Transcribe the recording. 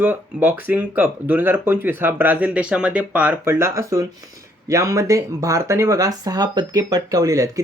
Boxing cup 2025 हा Brazil देशामध्ये पार पडला असून यामध्ये भारताने बघा 6 पदके पटकावलेली आहेत.